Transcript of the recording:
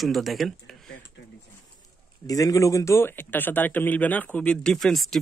সুন্দর দেখেন ডিজাইনগুলো কিন্তু একটার সাথে আরেকটা মিলবে না, খুবই ডিফারেন্স।